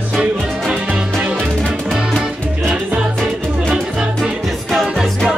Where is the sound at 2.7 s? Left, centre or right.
Centre.